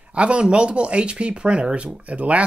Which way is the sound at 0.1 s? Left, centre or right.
Right.